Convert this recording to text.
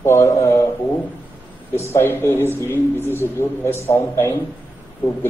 For who, despite his busy schedule, has found time to